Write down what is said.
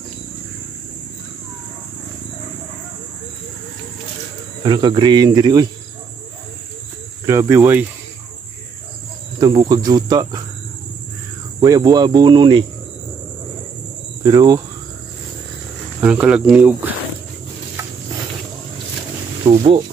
Anong ka green diri oy. Grabe way. Itong bukag juta. Way abo-abo ni. Pero anong kalagmi og tubo.